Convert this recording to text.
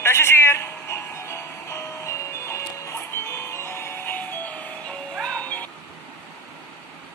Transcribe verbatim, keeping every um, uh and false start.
Tasjes hier.